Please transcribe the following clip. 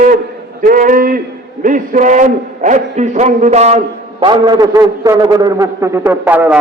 যেই মিশ্রণ একটি সংবিধান বাংলাদেশের জনগণের মুক্তি দিতে পারে না।